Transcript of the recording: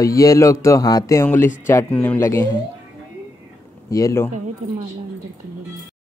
ये लोग तो हाथे उंगली से चाटने में लगे हैं। ये लो। कहे थे माला अंदर कर लेना।